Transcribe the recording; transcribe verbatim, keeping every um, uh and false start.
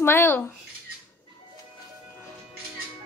Smile.